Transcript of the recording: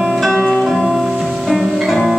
(no speech)